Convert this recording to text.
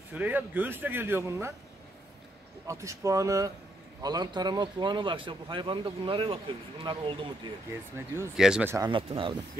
Süreye göğüsle geliyor bunlar. Atış puanı, alan tarama puanı var. İşte bu hayvanda bunlara bakıyoruz. Bunlar oldu mu diye. Gezme diyoruz. Gezme sen anlattın abi.